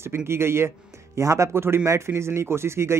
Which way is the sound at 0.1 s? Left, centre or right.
Right.